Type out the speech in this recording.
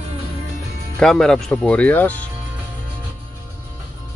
Κάμερα πιστοπορίας.